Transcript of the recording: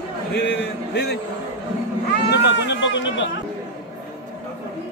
Kunjappa Kunjappa Kunjappa.